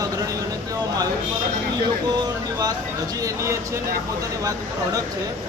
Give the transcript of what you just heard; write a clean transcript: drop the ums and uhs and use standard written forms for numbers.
અગ્રણીઓને કહેવામાં આવ્યું, પરંતુ એ લોકોની વાત હજી એની એ છે ને એ પોતાની વાત ઉપર અડગ છે.